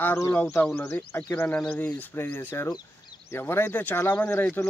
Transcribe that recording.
6 రోజులు అవుతా ఉన్నది. అకిరాన్ అనేది స్ప్రే చేశారు. ఎవరైతే చాలామంది రైతులు.